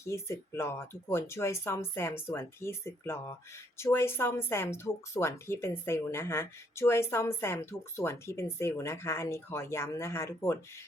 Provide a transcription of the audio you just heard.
ที่สึกหรอทุกคนช่วยซ่อมแซมส่วนที่สึกหรอ ช่วยซ่อมแซมทุกส่วนที่เป็นเซลล์นะคะ ช่วยซ่อมแซมทุกส่วนที่เป็นเซลล์นะคะ อันนี้ขอย้ำนะคะทุกคน